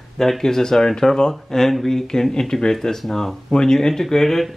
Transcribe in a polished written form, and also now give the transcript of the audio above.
That gives us our interval, and we can integrate this now. When you integrate it,